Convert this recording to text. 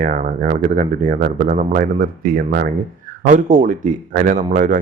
ആണ്, ഞങ്ങൾക്കിത് കണ്ടിന്യൂ ചെയ്യാൻ താല്പര്യമില്ല, നമ്മളതിനെ നിർത്തി എന്നാണെങ്കിൽ ആ ഒരു ക്വാളിറ്റി അതിനെ നമ്മളൊരു.